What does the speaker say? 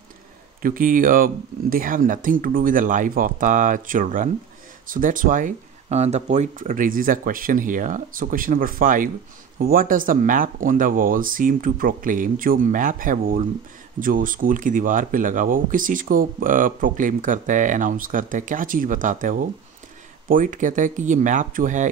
क्योंकि they have nothing to do with the life of the children. So that's why the poet raises a question here. So question number 5, what does the map on the wall seem to proclaim? जो map है वो जो school की दीवार पे लगा हुआ, वो किस चीज़ को प्रोक्लेम करता है, अनाउंस करता है, क्या चीज़ बताता है वो? पोइट कहता है कि ये मैप जो है।